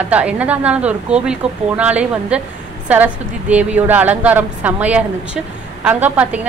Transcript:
என்னதான் இருந்தாலும் அந்த ஒரு கோவிலுக்கு போனாலே வந்து சரஸ்வதி தேவியோட அலங்காரம் செம்மையாக இருந்துச்சு. அங்கே பார்த்தீங்கன்னா.